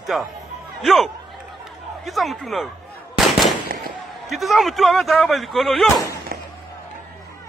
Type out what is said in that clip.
Yo! Kitisa mutu na yo. Kitisa mutu abeta yo ba likolo yo.